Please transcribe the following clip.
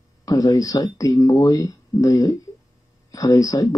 អរិយសច្ចទី1នៃអរិយសច្ច